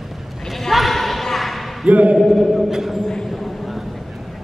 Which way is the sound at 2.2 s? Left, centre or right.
Centre.